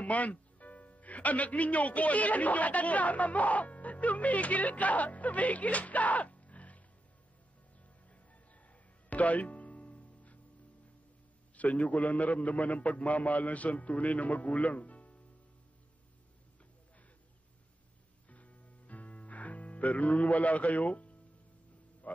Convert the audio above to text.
Naman! Anak ninyo ko! Anak ninyo Tigilan mo ko! Drama mo! Tumigil ka! Tumigil ka! Tay, sa inyo ko lang naramdaman ang pagmamahal ng isang tunay na magulang. Pero nung wala kayo,